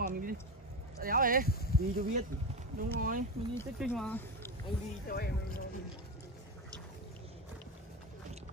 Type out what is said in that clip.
Mình đi. Đéo ấy. Đi cho biết. Đúng rồi, mình đi trekking mà. Anh đi cho em.